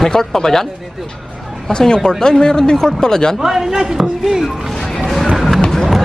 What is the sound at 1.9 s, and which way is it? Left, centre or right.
Speech, left.